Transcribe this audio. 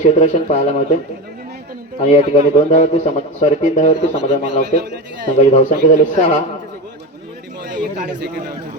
क्षेत्ररक्षण पाहायला मिळते आणि या ठिकाणी 2 धावावरती, सॉरी, 3 धावावरती समाधान मानावं लागते. संघाची धावसंख्या झाली 6.